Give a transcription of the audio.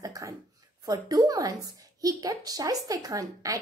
Khan. For 2 months, he kept Shaista Khan at